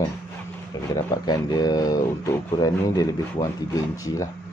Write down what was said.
Kalau kita dapatkan dia untuk ukuran ni, dia lebih kurang 3 inci lah.